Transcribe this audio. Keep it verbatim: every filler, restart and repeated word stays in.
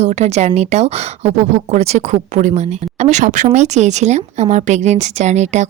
ওঠার জার্নিটাও উপভোগ করেছে খুব পরিমাণে। আমি সবসময় চেয়েছিলাম আমার প্রেগনেন্সি জার্নিটা।